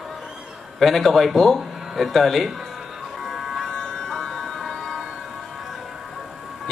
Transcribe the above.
వెనక వైపు ఎత్తాలి.